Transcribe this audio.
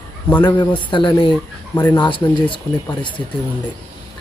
మన వ్యవస్థలని మరి నాశనం చేసుకునే పరిస్థితి ఉంది.